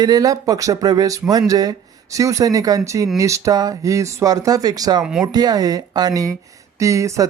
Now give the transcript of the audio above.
केलेला पक्षप्रवेश म्हणजे शिवसैनिकांची निष्ठा ही स्वार्थापेक्षा मोठी आहे आणि ती.